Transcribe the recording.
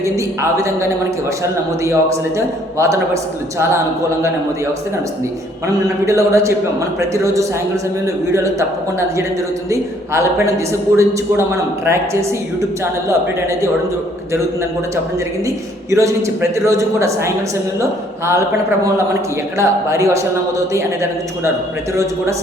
జరిగింది. ఆ విధంగానే మనకి వర్షాలు నమోదయ్యే అవకాశాలు అయితే వాతావరణ పరిస్థితులు చాలా అనుకూలంగా నమోదయ్యే అవకాశం కనిపిస్తుంది. మనం నిన్న వీడియోలో కూడా చెప్పాం, మనం ప్రతిరోజు సాయంకాలం సమయంలో వీడియోలో తప్పకుండా అందజేయడం జరుగుతుంది. అల్పపీడనం దిశ గురించి కూడా మనం ట్రాక్ చేసి యూట్యూబ్ ఛానల్లో అప్డేట్ అనేది ఇవ్వడం జరుగుతుందని కూడా చెప్పడం జరిగింది. ఈ రోజు నుంచి ప్రతిరోజు కూడా సాయంకాలం సమయంలో ఆ అల్పపీడన ప్రభావంలో మనకి ఎక్కడ భారీ వర్షాలు నమోదవుతాయి అనే దాని గురించి కూడా ప్రతిరోజు కూడా.